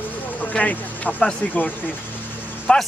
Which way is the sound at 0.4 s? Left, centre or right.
Left.